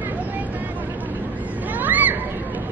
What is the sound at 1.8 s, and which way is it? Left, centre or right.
Children playing, right.